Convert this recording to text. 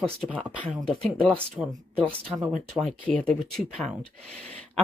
Cost about £1. I think the last time I went to IKEA, they were £2. And